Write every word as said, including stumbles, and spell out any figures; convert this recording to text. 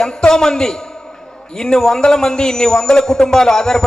ఎంతో మంది, ఇన్ని వందల మంది, ఇన్ని వందల కుటుంబాలు ఆధారపడి.